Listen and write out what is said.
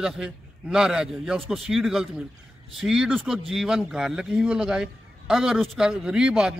वजह से ना रह जाए या उसको सीड गलत मिले। सीड उसको G1 garlic ही वो लगाए। अगर उसका गरीब आदमी।